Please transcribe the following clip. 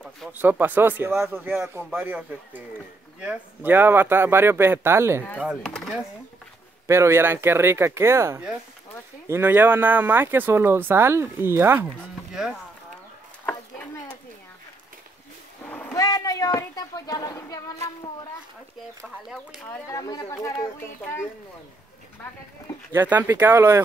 Sopa socia. Que va asociada con varios, Yes. Lleva varios vegetales. Yes. Pero vieran qué rica queda. Yes. Y no lleva nada más que solo sal y ajo. Yes. Ayer me decía. Bueno, yo ahorita pues ya la limpiamos la mora. Hay que pasarle agüita. Ahorita vamos a ir a pasar agüita. ¿Va que sí? Ya están picados los